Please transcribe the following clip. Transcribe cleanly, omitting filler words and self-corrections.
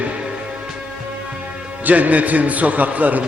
Cennetin sokaklarında.